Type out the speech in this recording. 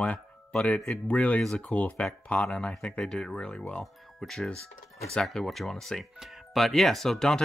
But it really is a cool effect part, and I think they did it really well, which is exactly what you want to see. But yeah, so Dante